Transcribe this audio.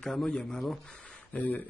Llamado.